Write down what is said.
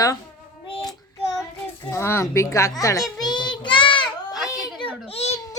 ಹಾಂ, ಬಿಗ್ ಆಗ್ತಾಳೆ.